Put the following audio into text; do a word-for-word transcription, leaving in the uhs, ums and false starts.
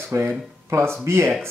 squared plus bx.